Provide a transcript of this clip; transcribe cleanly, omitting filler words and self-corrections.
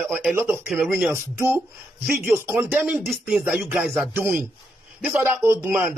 A lot of Cameroonians do videos condemning these things that you guys are doing. This other old man.